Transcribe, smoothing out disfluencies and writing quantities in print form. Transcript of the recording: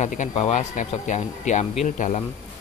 Perhatikan bahwa snapshot diambil dalam